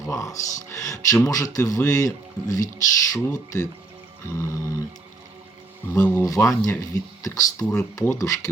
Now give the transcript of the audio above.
Вас? Чи можете ви відчути милування від текстури подушки?